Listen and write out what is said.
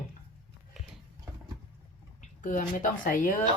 เกลือไม่ต้องใส่เยอะ